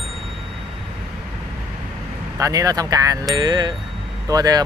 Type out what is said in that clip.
ตอนนี้เราทำการรื้อตัวเดิม